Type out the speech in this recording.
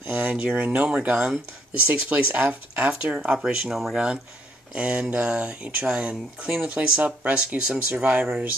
And you're in Gnomeregan. This takes place after Operation Gnomeregan, and you try and clean the place up, rescue some survivors,